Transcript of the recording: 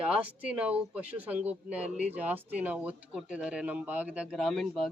ಜಾಸ್ತಿ ನಾವು ಪಶು ಸಂಗೋಪನೆಯಲ್ಲಿ ಜಾಸ್ತಿ ನಾವು ಒತ್ತು ಕೊಟ್ಟಿದ್ದಾರೆ ನಮ್ಮ ಭಾಗದ ಗ್ರಾಮೀಣ ಭಾಗ.